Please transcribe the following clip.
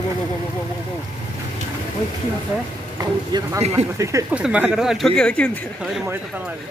ओइ, के गर्छ? कस्तो माया गरेर अहिले ठोक्यो के हुन्थ्यो? होइन, म यता तान्नु लाग्यो।